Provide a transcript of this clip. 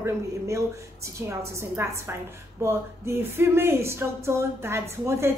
With a male teaching you how to swim, that's fine. But the female instructor that wanted